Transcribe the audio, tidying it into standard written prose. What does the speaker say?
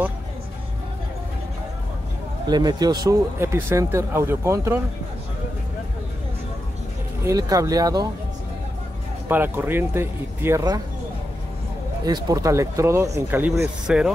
Le metió su Epicenter Audio Control. El cableado para corriente y tierra es portaelectrodo en calibre 0.